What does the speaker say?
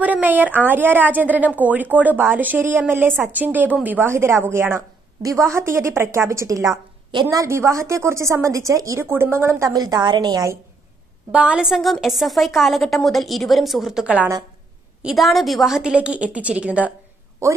Mayor Arya രാജേന്ദ്രനും Kozhikode Balussery MLA Sachin ദേവും വിവാഹിതരാവുകയാണ്. വിവാഹ തീയതി പ്രഖ്യാപിച്ചിട്ടില്ല. എന്നാൽ വിവാഹത്തെക്കുറിച്ച് സംബന്ധിച്ച് ഇരു കുടുംബങ്ങളും തമ്മിൽ ധാരണയായി. ബാലസംഘം SFI കാലഘട്ടം മുതൽ ഇരുവരും സുഹൃത്തുക്കളാണ്. ഇതാണ് വിവാഹത്തിലേക്ക് എത്തിച്ചിരിക്കുന്നത്. ഒരു